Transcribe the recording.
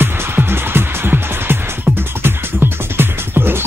(no speech)